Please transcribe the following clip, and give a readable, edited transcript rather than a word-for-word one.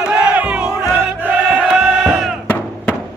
उड़ते हैं।